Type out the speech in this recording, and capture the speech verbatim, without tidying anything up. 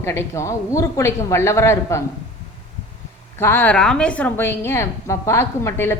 கிடைக்கும். ஊரு குலைக்கும் வல்லவராக இருப்பாங்க. கா ராமேஸ்வரம் போயிங்க பாக்கு மட்டையில்.